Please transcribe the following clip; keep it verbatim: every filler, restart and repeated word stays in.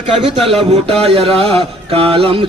కవితల ఊటాయరా కాలం.